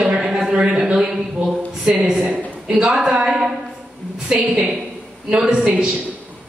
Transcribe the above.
And has murdered a million people, sin is sin. In God's eye, same thing. No distinction.